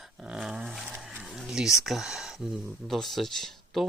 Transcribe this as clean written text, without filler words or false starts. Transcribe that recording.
Ліска досить.